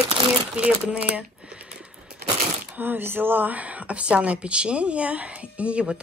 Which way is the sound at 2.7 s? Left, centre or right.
Right.